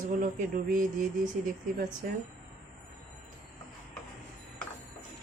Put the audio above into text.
মাছগুলোকে ডুবিয়ে দিয়ে দিয়েছি, দেখতেই পাচ্ছেন।